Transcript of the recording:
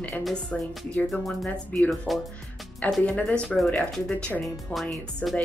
In this length, you're the one that's beautiful. At the end of this road, after the turning point, so that